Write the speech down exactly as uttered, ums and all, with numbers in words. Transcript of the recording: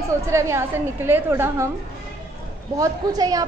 सोच रहे हैं अब यहाँ से निकले थोड़ा हम, बहुत कुछ है यहाँ।